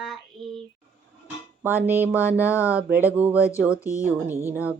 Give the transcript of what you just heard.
ಮನೆ ಮನ ಬೆಳಗುವ ಜ್ಯೋತಿಯು ನೀನಾಗು.